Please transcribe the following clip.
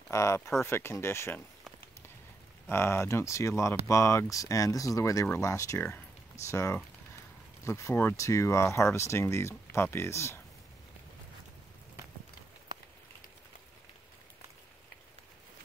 Perfect condition. Don't see a lot of bugs, and this is the way they were last year. So look forward to harvesting these puppies.